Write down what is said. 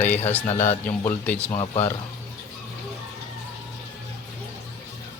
Parehas na lahat yung voltage, mga par.